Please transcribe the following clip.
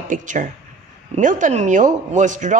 Picture. Milton Muehl was